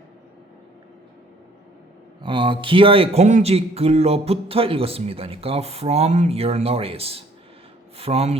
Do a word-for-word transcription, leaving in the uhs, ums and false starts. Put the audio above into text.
어, 귀하의 공지글로부터 읽었습니다니까 from your notice, from.